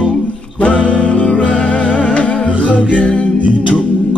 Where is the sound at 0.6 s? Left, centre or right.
Left.